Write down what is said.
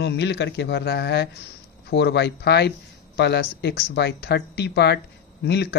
मिल करके भर रहा है 4/5 plus x by 30 part mill.